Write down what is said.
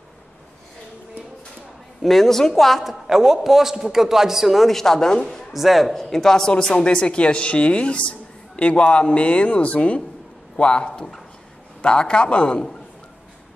Menos 1 quarto. É o oposto, porque eu estou adicionando e está dando zero. Então, a solução desse aqui é x igual a menos 1 quarto. Está acabando.